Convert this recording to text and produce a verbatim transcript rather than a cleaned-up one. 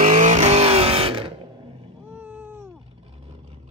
Ooh.